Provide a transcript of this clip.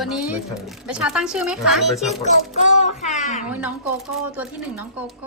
ตัวนี้ใบชาตั้งชื่อไหมคะ อันนี้ชื่อโกโก้ค่ะ โอ้ยน้องโกโก้ตัวที่หนึ่งน้องโกโก้